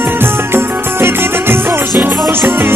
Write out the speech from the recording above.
ادي مني congé congé.